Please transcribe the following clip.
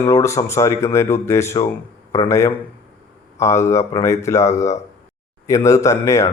നിങ്ങളോട് സംസാരിക്കുന്നതിന്റെ ഉദ്ദേശവും പ്രണയം ആകുക, പ്രണയത്തിലാകുക എന്നത് തന്നെയാണ്.